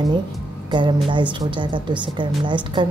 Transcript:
यानी कैरमलाइज्ड हो जाएगा। तो इसे कैरमलाइज्ड कर।